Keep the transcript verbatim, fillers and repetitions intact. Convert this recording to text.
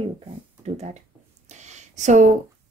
You can do that. So.